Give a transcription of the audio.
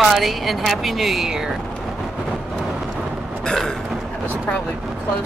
Everybody, and Happy New Year. That was probably close.